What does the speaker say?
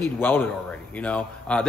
He'd welded already, you know.